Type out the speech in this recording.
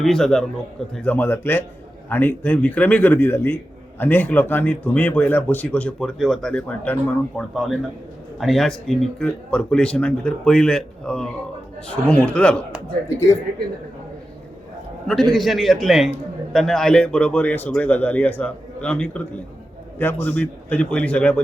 20,000 लोक थंय जमा जातले आनी थंय विक्रमी गर्दी जाली. अनेक लोकांनी तुमी पळयल्या बशी कश्यो परत्यो वताल्यो, कोण टर्न मारून कोण पावले ना. आनी ह्या स्किमीक पर्क्युलेशनाक भितर पयले शुभ मुहूर्त जालो. नोटिफिकेशन येतलें तेन्ना आयले बरोबर हे सगळे गजाली आसा त्यो आमी करतले. त्या पूर्वी ताजे पयलीं सगळ्या पयलीं.